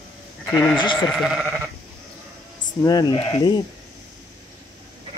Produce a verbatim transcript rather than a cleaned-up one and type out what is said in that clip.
كاينين جوج خرفان سنان الحليب.